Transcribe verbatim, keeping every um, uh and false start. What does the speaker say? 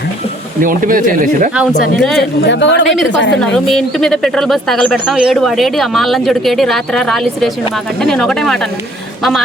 నీ ఒంటి మీద చేయలేసిరా? అవును సార్, నేను మా అన్నయ్య మీదకి వస్తున్నారు. మీ ఇంటి మీద పెట్రోల్ బస్ తగలబెడతాం, ఏడు వాడేడి ఆ మాలంజుడికేడి రాత్రి రాళ్ళు ఇసిరేసిండు మాకంటే. నేను ఒకటే మాట అన్నాను. మా.